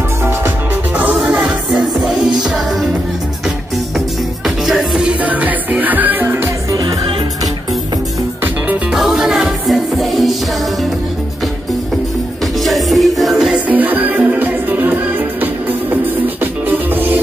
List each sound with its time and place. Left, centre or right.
1.1 s music: centre
1.8 s music: centre
4.6 s music: centre
5.0 s music: right
6.7 s music: right
8.9 s music: centre
12.6 s music: centre
13.7 s music: right